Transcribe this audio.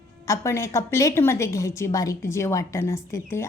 आपण एका प्लेटमध्ये घ्यायची बारीक जे वाटण असते ते.